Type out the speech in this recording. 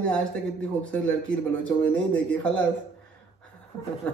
आज तक इतनी खूबसूरत लड़की बलोचों में नहीं देखी, खलास।